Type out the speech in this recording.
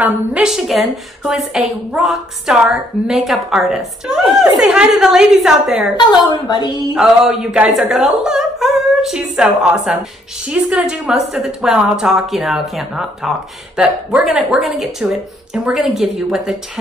From Michigan, who is a rock star makeup artist. Oh, say hi to the ladies out there. Hello, everybody. Oh, you guys are gonna love her. She's so awesome. She's gonna do most of the, well, I'll talk, you know, can't not talk, but we're gonna get to it, and we're gonna give you what the